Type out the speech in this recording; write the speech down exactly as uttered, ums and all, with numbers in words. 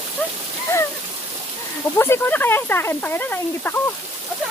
Ubusin ko na kaya sa akin. Tangina, nainggit ako.